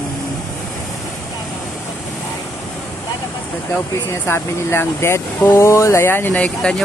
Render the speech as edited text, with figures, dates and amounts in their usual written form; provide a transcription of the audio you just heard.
Ito daw po yung sinasabi nilang Deadpool. Ayan, yung nakikita nyo.